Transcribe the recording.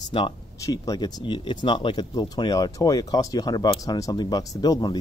not cheap. Like it's not like a little $20 toy. It costs you $100, 100 something bucks to build one of these.